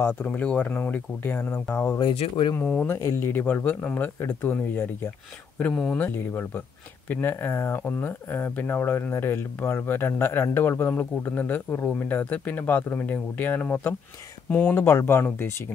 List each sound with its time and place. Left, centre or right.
0.0 s speech: centre
2.0 s speech: left
2.6 s speech: centre
2.9 s speech: left